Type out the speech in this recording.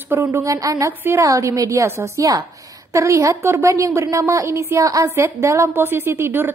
Perundungan anak viral di media sosial. Terlihat korban yang bernama inisial AZ dalam posisi tidur.